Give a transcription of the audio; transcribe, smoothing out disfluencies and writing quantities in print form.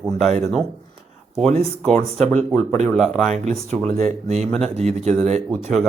ഉണ്ടായിരുന്നു. Police constable ഉൾപ്പെടെയുള്ള rank ലിസ്റ്റുകളിലെ നിയമന രീതിക്കെതിരെ.